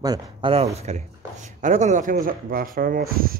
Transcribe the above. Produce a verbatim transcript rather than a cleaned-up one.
Bueno, ahora lo buscaré. Ahora cuando bajemos, bajamos.